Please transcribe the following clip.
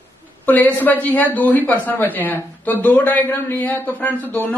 Place बची है, दो ही पर्सन बचे हैं, तो दो डायग्राम ली है। तो फ्रेंड्स दोनों।